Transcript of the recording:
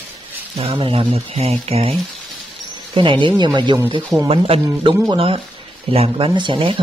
Đó, mình làm được hai cái. Cái này nếu như mà dùng cái khuôn bánh in đúng của nó thì làm cái bánh nó sẽ nét.